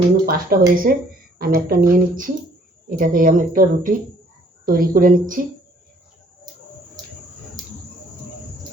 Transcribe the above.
পাঁচটা হয়েছে, আমি একটা নিয়ে নিচ্ছি। এটাকে আমি একটা রুটি তৈরি করে নিচ্ছি।